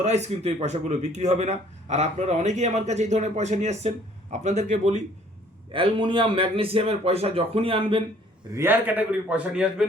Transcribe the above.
Otherwise কিন্তু এই পয়সাগুলো বিক্রি হবে না। আর আপনারা অনেকেই আমার কাছে এই ধরনের পয়সা নিয়ে আসছেন, আপনাদেরকে বলি, অ্যালুমিনিয়াম ম্যাগনেসিয়ামের পয়সা যখনই আনবেন রেয়ার ক্যাটাগরির পয়সা নিয়ে আসবেন।